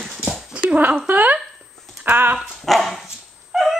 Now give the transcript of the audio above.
Chihuahua. Ah.